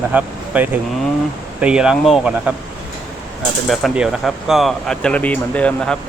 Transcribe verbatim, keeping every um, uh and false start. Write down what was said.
นะครับ ไปถึงตีล้างโม่ก่อนนะครับ อ่าเป็นแบบฟันเดี่ยวนะครับ ก็อาจจะระบีเหมือนเดิมนะครับ